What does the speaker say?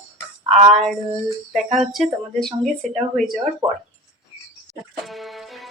আর দেখা হচ্ছে তোমাদের সঙ্গে সেটাও হয়ে যাওয়ার পর।